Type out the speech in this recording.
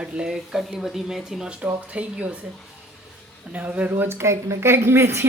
એટલે કેટલી બધી મેથીનો સ્ટોક થઈ ગયો છે અને હવે રોજ કાંઈક ને કાંઈક મેથી.